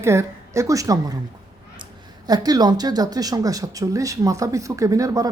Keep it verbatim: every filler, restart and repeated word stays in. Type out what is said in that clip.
একের একুশ নম্বর অঙ্ক। একটি লঞ্চের যাত্রীর সংখ্যা সাতচল্লিশ, মাথাপিছু কেবিনের ভাড়া।